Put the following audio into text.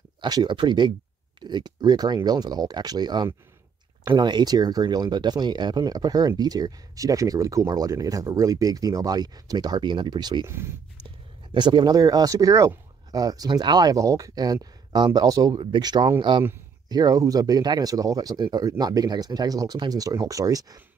Actually, a pretty big, like, reoccurring villain for the Hulk, actually. I'm not an A tier recurring villain, but definitely I put her in B tier. She'd actually make a really cool Marvel Legend. It'd have a really big female body to make the Harpy, and that'd be pretty sweet. Next up, we have another superhero, sometimes ally of the Hulk, and but also big, strong hero who's a big antagonist for the Hulk. Or not big antagonist, antagonist of the Hulk sometimes in Hulk stories.